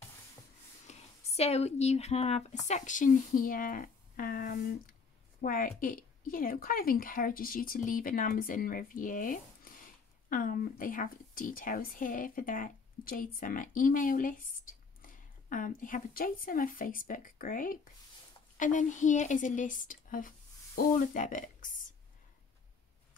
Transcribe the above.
So you have a section here where it, you know, kind of encourages you to leave an Amazon review. They have details here for their Jade Summer email list. They have a Jade Summer Facebook group. And then here is a list of all of their books.